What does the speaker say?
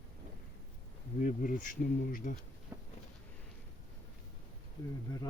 Виборочно можна вибирати.